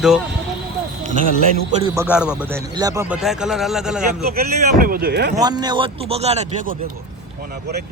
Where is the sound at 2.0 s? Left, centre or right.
Centre.